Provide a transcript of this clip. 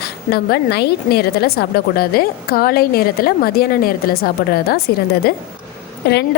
நம்ம நைட் நேரத்தில் சாப்பிடக்கூடாது. காலை நேரத்தில், மதியான நேரத்தில் சாப்பிட்றது தான் சிறந்தது. ரெண்டு.